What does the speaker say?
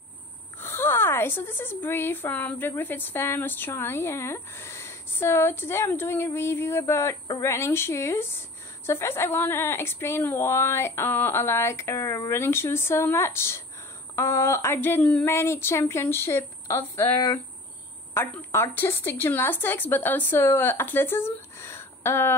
Hi, so this is Bree from the Griffiths Fam Australia. So today I'm doing a review about running shoes. So first I want to explain why I like running shoes so much. I did many championship of artistic gymnastics, but also athleticism.